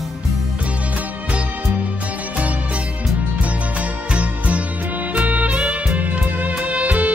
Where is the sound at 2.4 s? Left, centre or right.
Right.